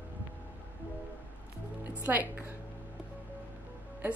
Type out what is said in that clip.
It's like